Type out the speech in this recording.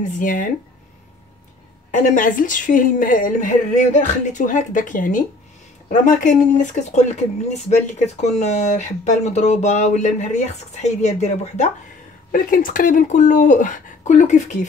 مزيان. أنا ما عزلتش فيه المهري ودا خليته هكذاك. يعني راه ما كاينين الناس كتقول لك بالنسبة اللي كتكون الحبة المضروبه ولا المهريه خصك تحيديها ديرها بوحدها، ولكن تقريبا كله كيف كيف.